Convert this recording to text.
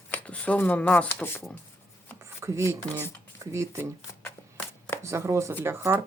Стосовно наступу в квітні, квітень, загроза для Харкова.